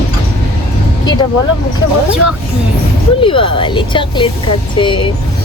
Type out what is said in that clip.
কি এটা বলো, মুখে বলো। চকলেট। বলি বাবালি চকলেট খাচ্ছে।